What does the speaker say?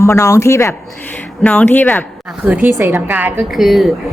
น้องที่แบบ คือที่ศรีลังกาก็คือ